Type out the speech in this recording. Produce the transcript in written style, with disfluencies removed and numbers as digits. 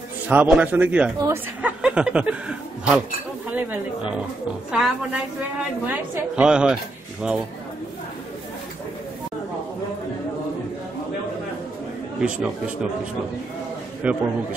চাহ বনাইছে নেকি? ভাল। ভালে ভালে। চাহ বনাইছোৱে, হয়, ধোৱাইছে। হয় হয়, ধোৱাব। কৃষ্ণ কৃষ্ণ কৃষ্ণ, হে প্ৰভু।